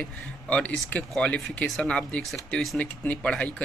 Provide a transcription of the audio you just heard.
और इसके क्वालिफिकेशन आप देख सकते हो, इसने कितनी पढ़ाई।